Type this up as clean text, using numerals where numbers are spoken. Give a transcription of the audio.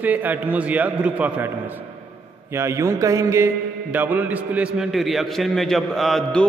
Atoms या group of atoms, या यूं कहेंगे double displacement reaction में जब दो।